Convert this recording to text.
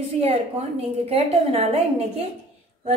ஈஸியாக இருக்கும். நீங்கள் கேட்டதுனால இன்றைக்கி.